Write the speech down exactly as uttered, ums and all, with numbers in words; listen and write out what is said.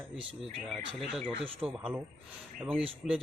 ইস- ছেলেটা যথেষ্ট ভালো এবং স্কুলে।